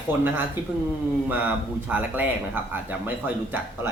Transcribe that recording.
คนนะฮะที่เพิ่งมาบูชาแรกๆนะครับ อาจจะไม่ค่อยรู้จักเท่าไหร่